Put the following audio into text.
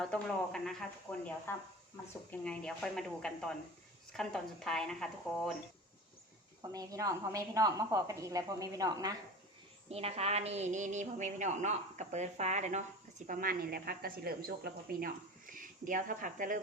เราต้องรอกันนะคะ ทุกคนเดี๋ยวถ้ามันสุกยังไง เดี๋ยวค่อยมาดูกันตอนขั้นตอนสุดท้ายนะคะ ทุกคน พ่อแม่พี่น้องพ่อแม่พี่น้องมาพอกันอีกแล้วพ่อแม่พี่น้องนะ นี่นะคะ นี่นี่นี่พ่อแม่พี่น้องเนาะก็เปิดฟ้าเลยเนาะก็สิประมาณนี้แหละผักก็สิเริ่มสุกแล้วพ่อพี่น้อง เดี๋ยวถ้าผักจะเริ่ม